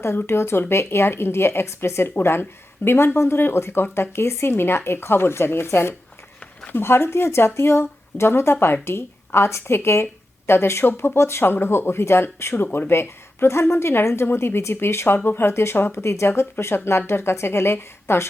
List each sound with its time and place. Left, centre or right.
0.0 s speech: left